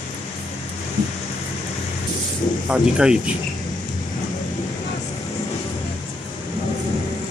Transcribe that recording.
Adică aici.